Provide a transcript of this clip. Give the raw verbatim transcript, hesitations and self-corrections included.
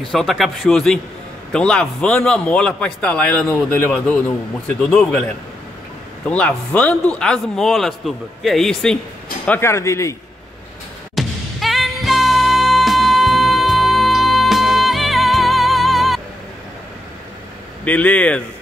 O pessoal tá caprichoso, hein? Estão lavando a mola pra instalar ela no, no elevador, no amortecedor novo, galera. Estão lavando as molas, turma. Que é isso, hein? Olha a cara dele aí. Beleza.